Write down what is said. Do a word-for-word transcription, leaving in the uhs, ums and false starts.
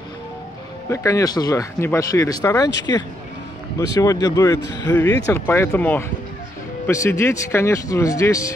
Да, конечно же, небольшие ресторанчики. Но сегодня дует ветер, поэтому посидеть, конечно же, здесь.